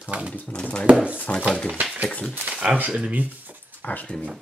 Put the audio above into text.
Karten diesmal dann zeigen. Das haben wir quasi gewechselt. Arch Enemy. Arch Enemy.